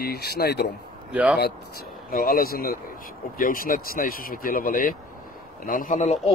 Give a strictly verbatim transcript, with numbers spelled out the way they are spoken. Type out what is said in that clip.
Die snydrom. Ja. Wat nou alles in op jou snit sny soos wat jy wil hê. En dan gaan hulle op.